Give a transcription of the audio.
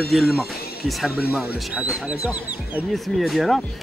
ديال الماء، كيسحر بالماء ولا شي حاجة بحال هكا. هذه هي السمية ديالها.